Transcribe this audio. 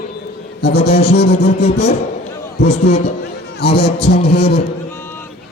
একাদশের গোলকিপার প্রস্তুত আজাদ সংঘের।